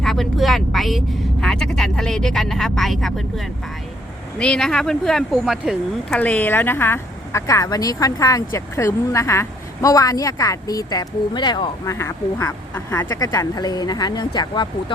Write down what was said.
ค่ะเพื่อนๆไปหาจักจั่นทะเลด้วยกันนะคะ ไปค่ะเพื่อนๆไป นี่นะคะ เพื่อนๆปูมาถึงทะเลแล้วนะคะ อากาศวันนี้ค่อนข้างจะครึ้มนะคะ เมื่อวานนี้อากาศดีแต่ปูไม่ได้ออกมาหาปูหาจักจั่นทะเลนะคะ เนื่องจากว่าปูต้อง